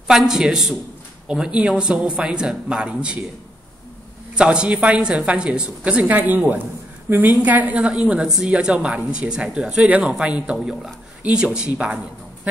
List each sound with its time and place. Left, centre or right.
0.1 s a woman's voice: centre
4.4 s a woman's voice: centre